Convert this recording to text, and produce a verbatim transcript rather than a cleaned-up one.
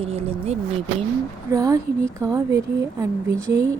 சீரியல்லேருந்து Nivin, Ragini, Kaveri and Vijay.